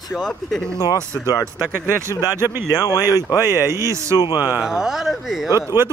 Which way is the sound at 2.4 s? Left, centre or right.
Right.